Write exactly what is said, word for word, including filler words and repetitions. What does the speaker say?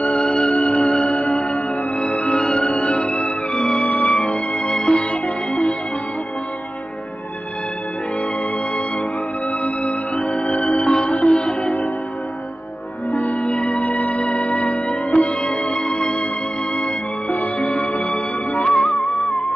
(no speech)